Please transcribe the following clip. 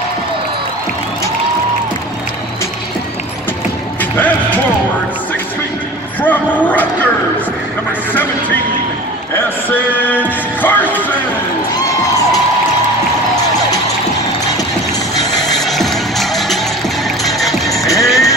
At forward, 6 feet from Rutgers, number 17, Essence Carson.